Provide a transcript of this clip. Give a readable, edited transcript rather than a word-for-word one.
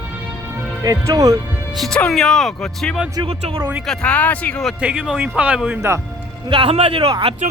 예, 쪽 시청역 그 7번 출구 쪽으로 오니까 다시 그 대규모 인파가 보입니다. 그러니까 한마디로 앞쪽.